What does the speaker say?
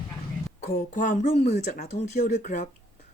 ขอความร่วมมือจากนักท่องเที่ยวด้วยครับ